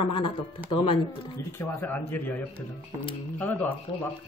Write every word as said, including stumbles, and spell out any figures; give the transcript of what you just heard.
하나도 없다. 너만 이쁘다. 이렇게 와서 앉으리야 옆에는. 음. 하나도 않고 막.